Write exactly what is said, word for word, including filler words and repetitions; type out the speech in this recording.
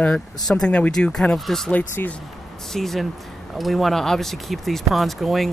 Uh, something that we do kind of this late season. Season, uh, we wanna obviously keep these ponds going.